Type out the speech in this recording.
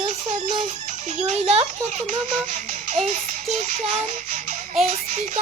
Diyorsanız videoyu like atın ama eskiden.